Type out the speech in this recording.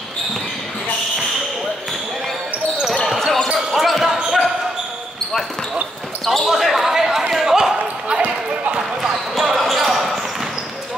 喂，走過先，阿希，阿希，阿希。